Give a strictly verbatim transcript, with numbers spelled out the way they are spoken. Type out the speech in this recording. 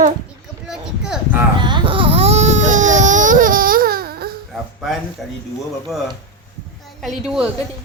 Tiga puluh tiga. Ha. Lapan kali dua berapa? Kali dua ke tiga?